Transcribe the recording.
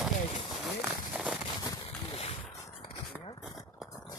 Есть. Есть.